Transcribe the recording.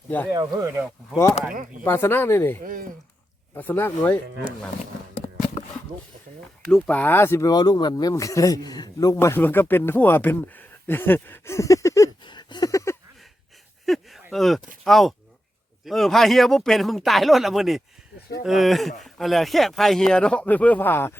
อย่า เอาเพื่อดอก บ่ ปลาสนากนี่นี่ ปลาสนากน้อย ลูกมัน ลูกป๋าสิไปว่าลูกมันแม่มันก็ได้ ลูกมันมันก็เป็นหัวเป็น เออ เอา เออ พายเฮือบ่เป็น มึงตายโลดละมื้อนี้ เออ อะไร แขกพายเฮือเนาะ ไปเพื่อพา